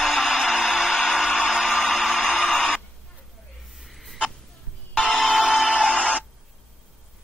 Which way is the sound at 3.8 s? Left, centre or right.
Centre.